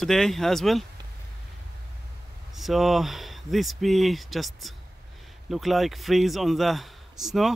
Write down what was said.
Today as well. So this bee just look like freeze on the snow.